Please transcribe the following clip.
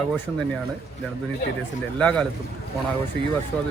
ആഘോഷം തന്നെയാണ് ജനധ്വനി തിയേറ്റേഴ്സിന്റെ എല്ലാ കാലത്തും ഓണാഘോഷം. ഈ വർഷം അത്.